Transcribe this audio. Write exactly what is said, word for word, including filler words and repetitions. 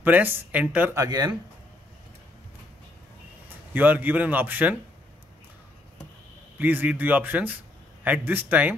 Press enter again. You are given an option. Please read the options. At this time,